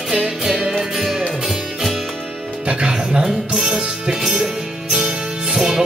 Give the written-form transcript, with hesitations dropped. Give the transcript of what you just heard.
だからなんとかしてくれ。その。